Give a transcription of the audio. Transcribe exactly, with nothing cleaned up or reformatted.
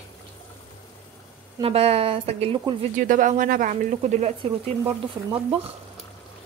أنا بسجل لكم الفيديو ده بقى وأنا بعمل لكم دلوقتي روتين برضو في المطبخ.